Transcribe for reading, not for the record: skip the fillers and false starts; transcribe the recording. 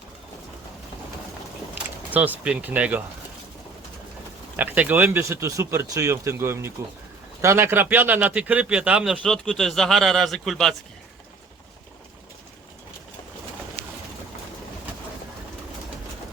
Coś pięknego. Jak te gołębie się tu super czują w tym gołębniku. Ta nakrapiana na tej krypie tam na środku to jest Zachara razy Kulbacki.